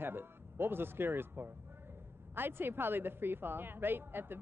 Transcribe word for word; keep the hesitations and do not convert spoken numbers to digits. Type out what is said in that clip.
Habit. What was the scariest part? I'd say probably the free fall, Yeah. right at the